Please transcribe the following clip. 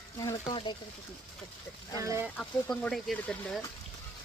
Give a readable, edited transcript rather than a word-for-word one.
ഞങ്ങൾ കോട്ടയൊക്കെ എടുത്തിട്ടുണ്ട്. ഞങ്ങള് അപ്പൂപ്പൻ കൂടെയൊക്കെ എടുത്തിട്ടുണ്ട്.